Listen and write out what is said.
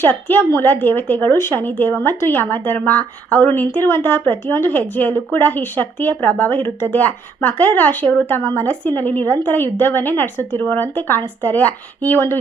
ಶಕ್ತಿಯ ಮೂಲ ದೇವತೆಗಳು ಶನಿದೇವ ಮತ್ತು ಯಮಧರ್ಮ. ಅವರು ನಿಂತಿರುವಂತಹ ಪ್ರತಿಯೊಂದು ಹೆಜ್ಜೆಯಲ್ಲೂ ಕೂಡ ಈ ಶಕ್ತಿಯ ಪ್ರಭಾವ ಇರುತ್ತದೆ. ಮಕರ ರಾಶಿಯವರು ತಮ್ಮ ಮನಸ್ಸಿನಲ್ಲಿ ನಿರಂತರ ಯುದ್ಧವನ್ನೇ ನಡೆಸುತ್ತಿರುವಂತೆ ಕಾಣಿಸ್ತಾರೆ. ಈ ಒಂದು.